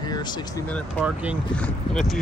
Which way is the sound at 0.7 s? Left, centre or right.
Centre.